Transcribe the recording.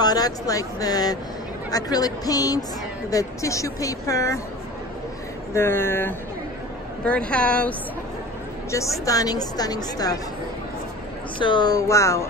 Products like the acrylic paints, the tissue paper, the birdhouse, just stunning, stunning stuff. So wow.